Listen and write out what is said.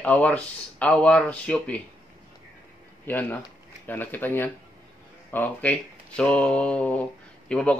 Our Shopee. Yan ah. Yan, nakita niyan. Okay. So, ibaba.